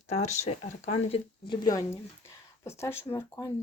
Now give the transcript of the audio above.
Старший аркан від влюблені. По старшому аркану.